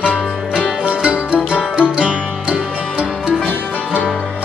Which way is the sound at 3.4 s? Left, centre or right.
Left.